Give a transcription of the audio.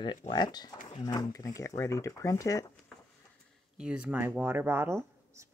Get it wet, and I'm going to get ready to print it. Use my water bottle.